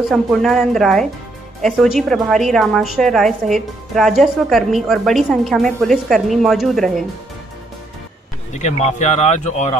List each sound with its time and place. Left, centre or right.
0.1 s a woman's voice: centre
8.5 s speech: left